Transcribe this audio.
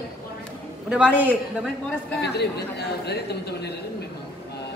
Udah balik Polres, Kak. Fitri, berarti teman-teman Ririn memang.